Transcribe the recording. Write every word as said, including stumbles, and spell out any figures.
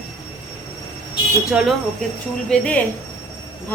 তো চলো ওকে চুল বেঁধে।